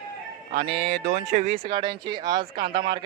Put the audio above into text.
आणि 220 गाड्यांची आज कांदा मार्केट.